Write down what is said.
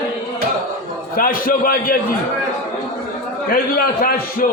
400 কয় কেজি? খেজুরা 400।